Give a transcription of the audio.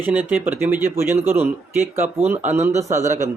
येथे प्रतिमेचे पूजन करून केक कापून आनंद साजरा करण्यात.